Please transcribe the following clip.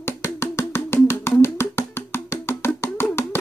(no speech)